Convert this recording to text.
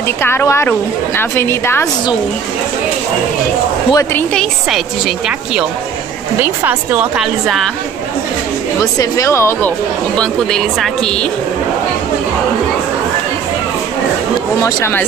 De Caruaru, na Avenida Azul, Rua 37, gente, aqui, ó. Bem fácil de localizar. Você vê logo, ó, o banco deles aqui. Vou mostrar mais.